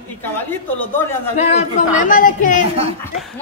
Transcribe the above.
Y cabalito, los dos le han salido. Pero el problema es que...